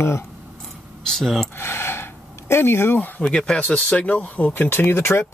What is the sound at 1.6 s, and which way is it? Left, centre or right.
Pant, left.